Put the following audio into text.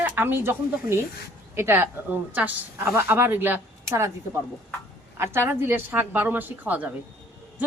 আমি যখন তখনই এটা চাষ আবার এগুলা চারা দিতে পারবো। আর চারা দিলে শাক 12 মাসই খাওয়া যাবে।